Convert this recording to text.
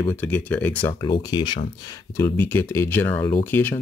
Able to get your exact location. It will be get a general location.